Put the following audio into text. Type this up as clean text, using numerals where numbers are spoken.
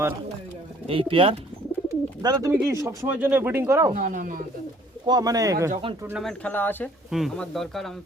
এই পেয়ার। দাদা, তুমি কি সবসময়ের জন্য ব্রিডিং করাও? না না না দাদা। মানে আমার যখন টুর্নামেন্ট খেলা আসে, আমার দরকার, আমি।